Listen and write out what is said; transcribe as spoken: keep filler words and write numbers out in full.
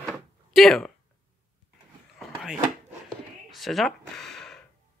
There. Alright. Set up.